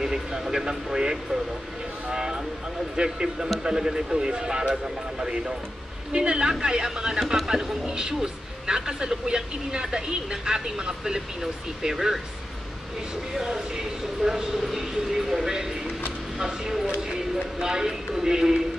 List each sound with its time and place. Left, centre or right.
0.0 s a man's voice: centre
6.1 s a man's voice: right
13.3 s a man's voice: centre